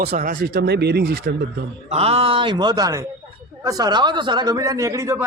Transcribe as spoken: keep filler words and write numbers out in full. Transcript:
સારા system નહીં, bearing system બધો. હા, હિંમત આણે. આ સરાવા તો સરા ગમે ત્યાં નીકળી તો.